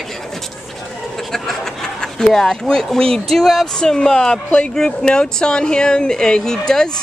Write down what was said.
Yeah, we do have some playgroup notes on him. He does.